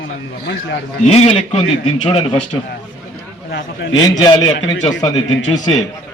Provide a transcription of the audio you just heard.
ఈగలు ఎక్కువ ఉంది, దీన్ని చూడండి ఫస్ట్. ఏం చేయాలి, ఎక్కడి నుంచి వస్తుంది దీన్ని చూసి.